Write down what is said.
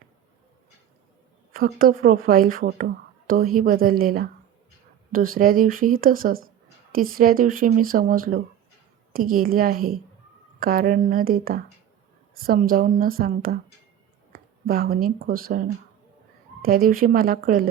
फक्त profile photo, तोही बदललेला. दुसऱ्या दिवशीही तसंच. तिसऱ्या दिवशी मी समजलो, ती गेली आहे. कारण न देता, समजावून न सांगता. भावनिक कोसळणं. त्या दिवशी मला कळलं.